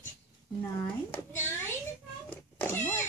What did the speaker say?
9. 9. One more.